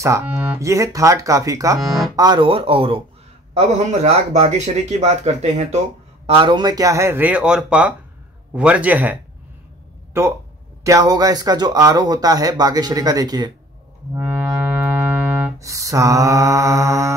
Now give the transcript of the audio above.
सा। ये है थाट काफी का आरो और औरो। अब हम राग बागेश्वरी की बात करते हैं तो आरो में क्या है, रे और प वर्ज्य है, तो क्या होगा इसका जो आरो होता है बागेश्वरी का, देखिए सा।